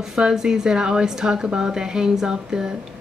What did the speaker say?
Fuzzies that I always talk about that hangs off the